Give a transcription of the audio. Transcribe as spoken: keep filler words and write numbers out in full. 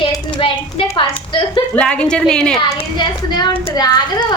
చేసిన వెంటనే ఫస్ట్ లాగించేది నేనే. లాగించేస్తూనే ఉంటుంది, ఆగదు.